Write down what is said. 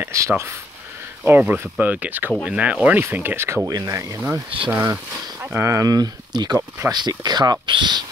Stuff. Horrible if a bird gets caught in that, or anything gets caught in that, you know. So you've got plastic cups.